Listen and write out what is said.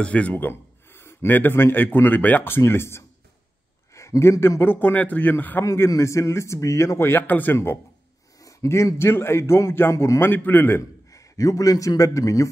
Facebook am ne def nañ ay conneries ba yàq suñu liste. Ngeen dem ba reconnaître, yéen xam ngeen ne seen liste bi yéen a ko yàqal seen bopp. Ngeen jël ay doomu jàmbur, manipuler leen, yóbbu leen ci mbedd mi ñu.